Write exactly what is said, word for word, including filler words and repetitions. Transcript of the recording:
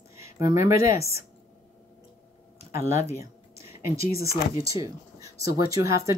Remember this. I love you. And Jesus loves you too. So what you have to